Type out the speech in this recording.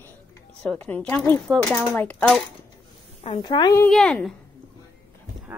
So it can gently float down like, oh, I'm trying again.